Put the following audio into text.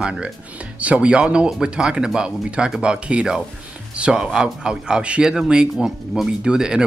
So we all know what we're talking about when we talk about keto. So I'll share the link when we do the